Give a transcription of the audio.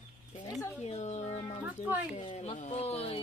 Thank you, Ma'am Joycel. Makoy.